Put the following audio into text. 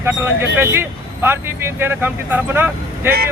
కట్టాలని చెప్పేసి భారతీయ భీమసేన కమిటీ తరఫున జై.